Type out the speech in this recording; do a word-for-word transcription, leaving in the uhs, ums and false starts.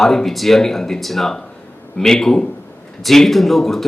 భారీ విజయాన్ని అందించిన మీకు జీవితంలో గుర్తు.